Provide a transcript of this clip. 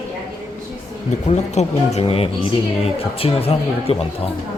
근데 콜렉터분 중에 이름이 겹치는 사람들도 꽤 많다.